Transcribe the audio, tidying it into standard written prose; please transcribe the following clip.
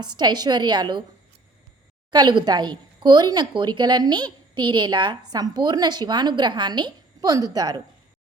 అష్టైశ్వర్యాలు కలుగుతాయి. కోరిన కోరికలన్నీ తీరేలా సంపూర్ణ శివానుగ్రహాన్ని పొందుతారు.